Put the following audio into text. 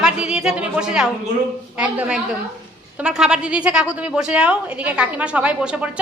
খাবার দিয়ে দিয়েছে, তুমি বসে যাও। একদম একদম তোমার খাবার দিয়ে দিয়েছে কাকু, তুমি বসে যাও। এদিকে কাকিমা সবাই বসে পড়েছে।